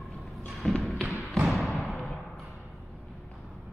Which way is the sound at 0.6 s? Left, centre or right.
Centre.